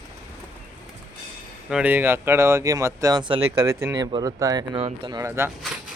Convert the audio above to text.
ನೋಡಿ, ಈಗ ಆ ಕಡೆ ಹೋಗಿ ಮತ್ತೆ ಒಂದ್ಸಲಿ ಕರಿತೀನಿ, ಬರುತ್ತಾ ಏನು ಅಂತ ನೋಡೋದ.